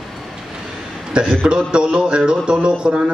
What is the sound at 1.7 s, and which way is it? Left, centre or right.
Speech, right.